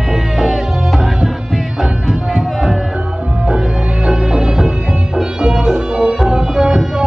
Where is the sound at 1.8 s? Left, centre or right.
Centre.